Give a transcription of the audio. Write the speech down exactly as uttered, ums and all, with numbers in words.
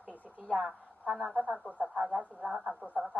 ติสิทธิยาทานังทัทันตุสัทธายะสีลังรักขันตุสัพพทา